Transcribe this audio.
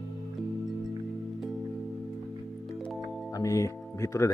আমি ভিতরে।